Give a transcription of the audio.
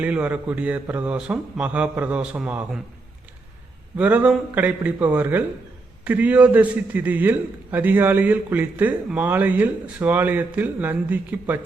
வரக்கூடிய பிரதோஷம் மகா பிரதோஷம் ஆகும். விரதம் கடைபிடிப்பவர்கள் திரியோதசி திதியில் அதிகாலையில் குளித்து மாலையில் சிவாலயத்தில் நந்திக்கு பச்சை